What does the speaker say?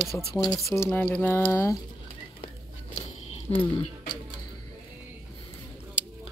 For $22.99.